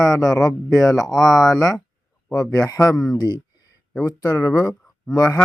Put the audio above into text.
রব্বিয়াল আলা ওয়া বিহামদি। উত্তর হবে।